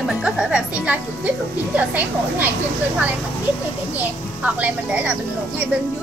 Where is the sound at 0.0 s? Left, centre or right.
Centre.